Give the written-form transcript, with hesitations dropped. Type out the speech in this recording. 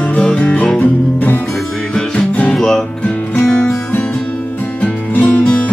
Радон, не дигаш кулак.